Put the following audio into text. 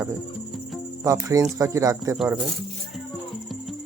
বা ফ্রেঞ্চ পাখি রাখতে পারবেন।